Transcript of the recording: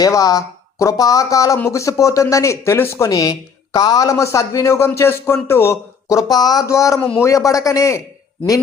దేవా, కృపాకాలం ముగిసిపోతుందని తెలుసుకుని కాలము సద్వినియోగం చేసుకుంటూ కృపాద్వారము మూయబడకనే.